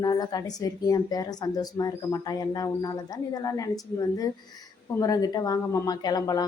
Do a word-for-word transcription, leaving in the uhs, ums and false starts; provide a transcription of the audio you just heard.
உன்னால் கடைசி வரைக்கும் என் பேரன் சந்தோஷமாக இருக்க மாட்டான், எல்லாம் உன்னால் தான். இதெல்லாம் நினச்சிக்கின்னு வந்து குமரன்கிட்ட வாங்க மாமா கிளம்பலாம்.